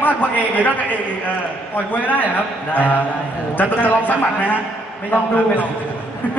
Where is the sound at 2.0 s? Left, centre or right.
Left.